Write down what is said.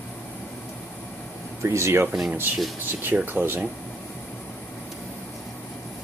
For easy opening and secure closing.